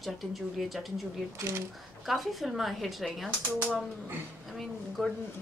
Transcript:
Jatt and Juliet, Jatt and Juliet 2, काफ़ी फिल्मां hit रही हैं। So I mean, good.